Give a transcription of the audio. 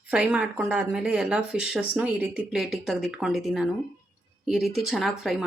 Fry ಮಾಡ್ಕೊಂಡಾದಮೇಲೆ ಎಲ್ಲ ಫಿಶಸ್ನು ಈ ರೀತಿ ಪ್ಲೇಟಿಗೆ ತೆಗೆದಿಟ್ಕೊಂಡಿದ್ದೀನಿ ನಾನು. ಈ ರೀತಿ ಚೆನ್ನಾಗಿ ಫ್ರೈ.